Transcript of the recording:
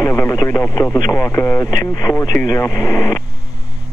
November 3 Delta Delta, squawk 2420.